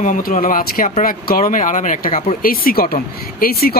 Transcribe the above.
রহমতুল্লাহ। আজকে আপনারা গরমের আরামের একটা কাপড় AC cotton, AC.